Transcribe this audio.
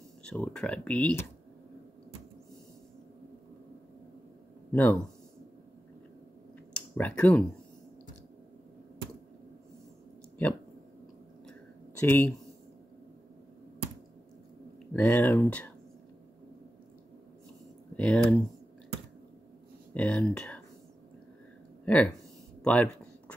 So we'll try B. No. Raccoon. Yep. T. And N. And there. 5.